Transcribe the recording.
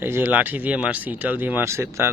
এই যে লাঠি দিয়ে মারছে, ইটাল দিয়ে মারছে, তার।